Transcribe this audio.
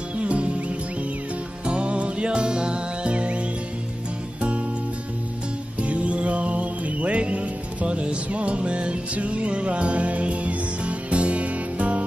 All your life, you were only waiting for this moment to arise.